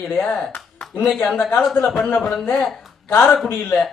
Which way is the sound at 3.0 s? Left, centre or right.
Left.